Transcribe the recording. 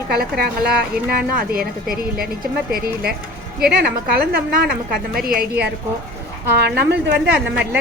கலக்கிறாங்களா என்னன்னு அது எனக்கு தெரியல, நிஜமாக தெரியல. ஏன்னா நம்ம கலந்தோம்னா நமக்கு அந்த மாதிரி ஐடியா இருக்கும். நம்மளது வந்து அந்த மாதிரிலாம்.